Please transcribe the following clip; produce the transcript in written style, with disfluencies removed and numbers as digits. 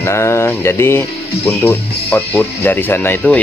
Nah, jadi untuk output dari sana itu.